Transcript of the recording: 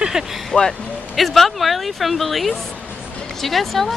What? Is Bob Marley from Belize? Do you guys know that?